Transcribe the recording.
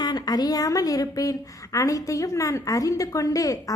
நான் அறியாமல் இருப்பேன்? அனைத்தையும் நான் அறிந்து கொண்டு.